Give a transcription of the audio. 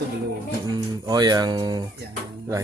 Belum. Oh, yang.